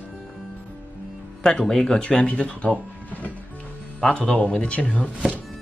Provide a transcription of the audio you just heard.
再准备一个去完皮的土豆，把土豆我们给它切成。